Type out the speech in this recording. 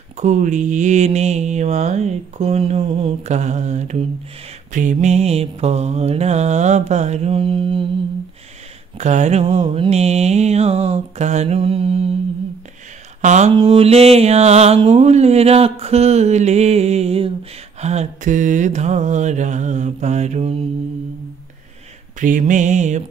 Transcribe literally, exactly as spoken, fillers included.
কুড়িয়ে নেওয়ার কোনো কারণ, প্রেমে পড়া বারণ, কারণে অকারণ। আঙুলে আঙুল রাখলে হাত ধরা বারণ, প্রেমে।